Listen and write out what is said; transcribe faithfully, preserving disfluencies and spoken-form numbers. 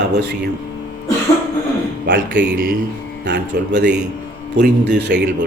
அவசியம். வாழ்க்கையில் நான் சொல்வதை புரிந்து செயல்படு.